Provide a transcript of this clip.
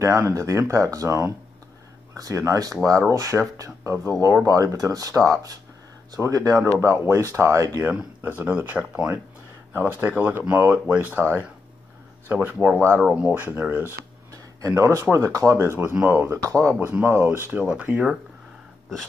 Down into the impact zone, we can see a nice lateral shift of the lower body, but then it stops. So we'll get down to about waist high again. That's another checkpoint. Now let's take a look at Mo at waist high. See how much more lateral motion there is. And notice where the club is with Mo. The club with Mo is still up here. The